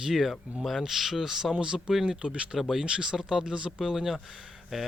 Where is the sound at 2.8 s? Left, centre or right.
Centre.